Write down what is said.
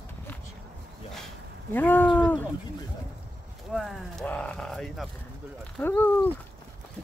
야. 와, 이 나쁜 놈들. 우.